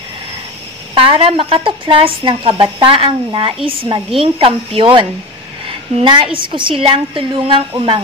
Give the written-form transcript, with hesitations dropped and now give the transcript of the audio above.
Para makatuklas ng kabataang nais maging kampyon. Nais ko silang tulungang umangat.